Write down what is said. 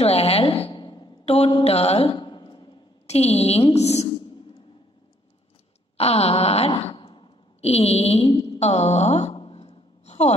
12 total things are in a hall.